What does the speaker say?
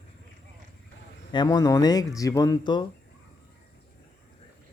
এমন অনেক জীবন্ত।